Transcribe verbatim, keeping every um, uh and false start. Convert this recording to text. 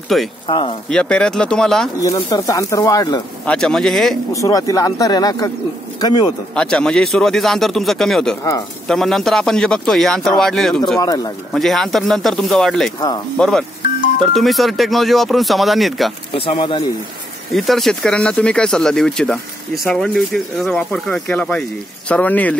बघतोय हा. या पेऱ्यातलं तुम्हाला हे नंतरचं अंतर वाढलं. अच्छा, म्हणजे हे सुरुवातीला अंतर आहे ना क- कमी होतं. अच्छा, म्हणजे सुरुवातीचं अंतर तुमचं कमी होतं. हा. तर मग नंतर आपण जे बघतोय हे अंतर वाढलेलं आहे तुमचं. नंतर वाढायला लागलं. म्हणजे हे अंतर नंतर तुमचं वाढलंय. हा. बरोबर. तर तुम्ही सर टेक्नॉलॉजी वापरून समाधानी आहेत का? समाधानी. इतर शेतकऱ्यांना तुम्ही काय सल्ला देऊ इच्छिता? हे सर्वांनी याचा वापर क- केला पाहिजे. सर्वांनी.